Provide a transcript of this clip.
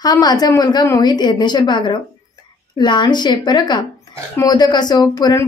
हा माझा मुलगा मोहित यज्ञेश्वर बागराव. लहान शेफ बरं का. मोदक असो, पुरण.